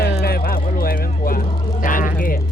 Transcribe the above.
แม่ภาพเขารวยไม่ต้องกลัวจานเก้